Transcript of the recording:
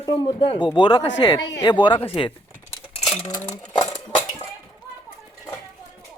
बोरं कशी आहेत? ए, बोरं कशी आहेत?